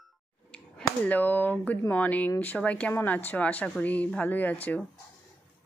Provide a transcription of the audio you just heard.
Hello, good morning. সবাই কেমন আছো? আশা করি ভালোই আছো।